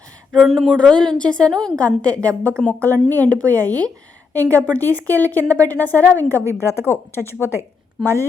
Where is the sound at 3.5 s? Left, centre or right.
Right.